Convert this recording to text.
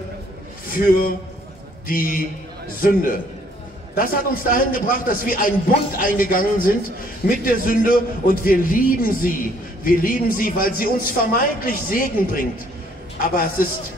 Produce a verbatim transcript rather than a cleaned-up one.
Für die Sünde. Das hat uns dahin gebracht, dass wir einen Bund eingegangen sind mit der Sünde und wir lieben sie. Wir lieben sie, weil sie uns vermeintlich Segen bringt. Aber es ist